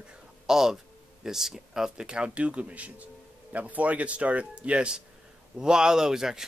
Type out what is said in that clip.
of the Count Dooku missions. Now, before I get started, yes, Wyllow is actually